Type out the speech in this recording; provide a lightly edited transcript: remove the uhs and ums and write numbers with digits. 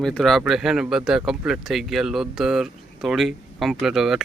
મિત્રો, આપણે છે ને બધા કમ્પ્લીટ થઈ ગયા, લોદર તોડી કમ્પ્લીટ. હવે.